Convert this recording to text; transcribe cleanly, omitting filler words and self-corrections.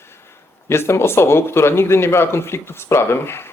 Jestem osobą, która nigdy nie miała konfliktów z prawem.